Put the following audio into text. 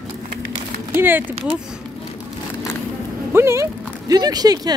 Yine Eti Puf. Bu ne? Düdük şeker.